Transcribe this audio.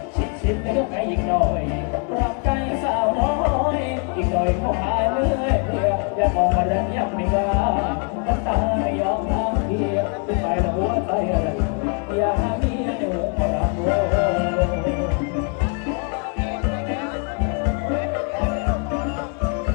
ชิดชิดแล้วก็ไปอีกหน่อยรักใจสาวน้อยอีกหน่อยเขาหายเมื่อยเพลียอยากมองมาแรงยังไม่กล้าน้ำตาไม่ยอมทางเพียขึ้นไปแล้วหัวใจอะไร อย่าหาเมียในวงหมอลำโว